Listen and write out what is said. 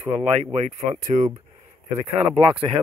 To a lightweight front tube because it kind of blocks the head.